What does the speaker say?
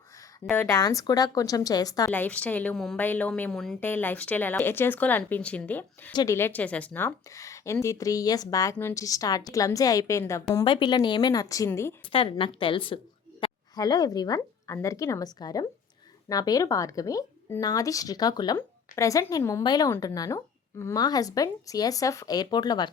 Dance కూడా కొంచెం చేస్తా. లైఫ్ స్టైల్ ముంబైలో మేము ఉంటే లైఫ్ స్టైల్ ఎలా చేసుకోవాలనిపించింది. డిలీట్ చేసేసిన. 3 ఇయర్స్ బ్యాక్ నుంచి స్టార్ట్ క్లమ్జీ అయిపోయింది. ముంబై పిల్ల నేమే నచ్చింది సార్, నాకు తెలుసు. హలో ఎవ్రీవన్, అందరికీ నమస్కారం. నా పేరు భార్గవి, నాది శ్రీకాకుళం. ప్రజెంట్ నేను ముంబైలో ఉంటున్నాను. మా హస్బెండ్ సిఎస్ఎఫ్ ఎయిర్పోర్ట్లో వర్క్.